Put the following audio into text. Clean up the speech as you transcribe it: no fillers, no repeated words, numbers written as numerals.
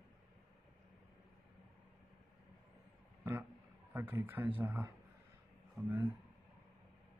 大家可以看一下哈，我们。